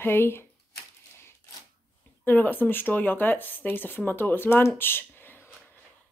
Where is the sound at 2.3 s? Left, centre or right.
Left.